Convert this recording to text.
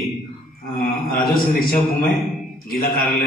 राजस्व निरीक्षक हूँ मैं, जिला कार्यालय।